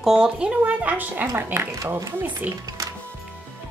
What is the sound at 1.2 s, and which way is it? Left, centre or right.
Speech, right.